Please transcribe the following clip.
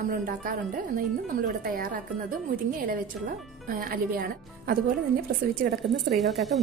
നമ്മൾ ഉണ്ടാക്കാറുണ്ട്. എന്നാൽ ഇന്ന് നമ്മളിവിടെ തയ്യാറാക്കുന്നത് മുരിങ്ങ ഇല വെച്ചുള്ള അലുവയാണ്. അതുപോലെ തന്നെ പ്രസവിച്ച് കിടക്കുന്ന സ്ത്രീകൾക്കൊക്കെ.